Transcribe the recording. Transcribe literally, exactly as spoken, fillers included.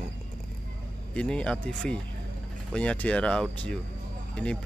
Ini A T V punya D R A Audio. Ini.